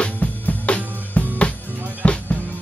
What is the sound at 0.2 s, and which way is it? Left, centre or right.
Music, left.